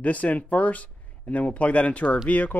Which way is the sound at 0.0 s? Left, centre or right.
Left.